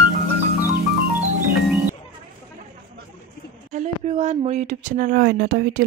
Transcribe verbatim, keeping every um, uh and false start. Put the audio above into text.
Hello' everyone, মোৰ YouTube চেনেলৰ অন্য এটা ভিডিঅ'।